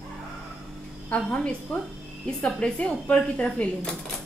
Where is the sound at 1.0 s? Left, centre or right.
Centre.